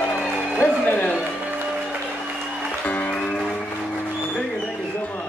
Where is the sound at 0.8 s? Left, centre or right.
Left.